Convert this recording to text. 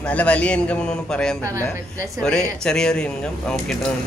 നല്ല വലിയ ഇൻകം എന്നൊന്നും പറയാൻ പറ്റില്ല, ഒരു ചെറിയൊരു ഇൻകം നമുക്ക് കിട്ടുന്നുണ്ട്.